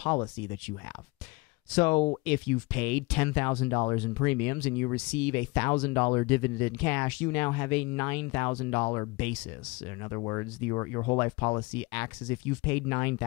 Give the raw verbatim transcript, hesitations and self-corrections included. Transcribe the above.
Policy that you have. So if you've paid ten thousand dollars in premiums and you receive a thousand dollar dividend in cash, you now have a nine thousand dollar basis. In other words, your, your whole life policy acts as if you've paid nine thousand.